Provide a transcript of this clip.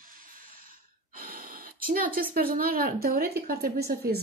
Cine acest personaj? Teoretic ar trebui să fiți.